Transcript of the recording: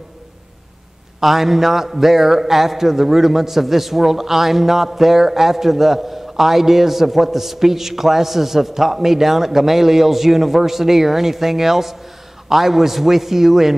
I'm not there after the rudiments of this world. I'm not there after the ideas of what the speech classes have taught me down at Gamaliel's University or anything else. I was with you in